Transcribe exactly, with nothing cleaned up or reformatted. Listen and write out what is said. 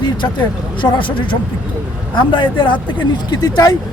সাথে সরাসরি সম্পৃক্ত। আমরা এদের হাত থেকে নিষ্কৃতি চাই।